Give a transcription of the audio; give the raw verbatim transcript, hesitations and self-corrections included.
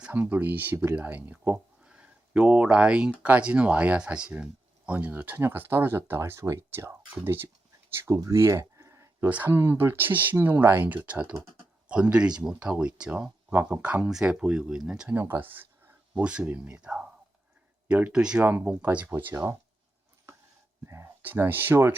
삼 불 이십일 라인이고 요 라인까지는 와야 사실은 어느 정도 천연가스 떨어졌다고 할 수가 있죠. 근데 지금 위에 요 삼 불 칠십육 라인조차도 건드리지 못하고 있죠. 그만큼 강세 보이고 있는 천연가스 모습입니다. 열두 시간 봉까지 보죠. 네, 지난 시월.